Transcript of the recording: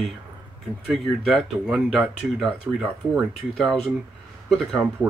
Configured that to 1.2.3.4 in 2000 with a COM port.